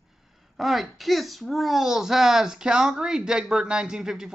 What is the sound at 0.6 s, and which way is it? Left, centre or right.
A child's voice, centre.